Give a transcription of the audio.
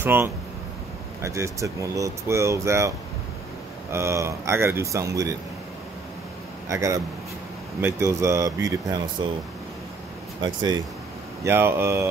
Trunk. I just took my little 12s out. I gotta do something with it. I gotta make those beauty panels. So, like I say, y'all.